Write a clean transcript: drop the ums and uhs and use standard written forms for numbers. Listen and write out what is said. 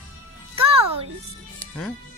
Gold.